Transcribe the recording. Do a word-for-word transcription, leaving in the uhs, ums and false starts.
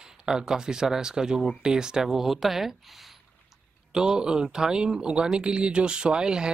काफ़ी सारा इसका जो वो टेस्ट है वो होता है। तो थाइम उगाने के लिए जो सॉइल है।